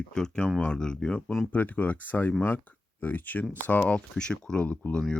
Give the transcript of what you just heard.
Dikdörtgen vardır diyor. Bunun pratik olarak saymak için sağ alt köşe kuralı kullanıyorum.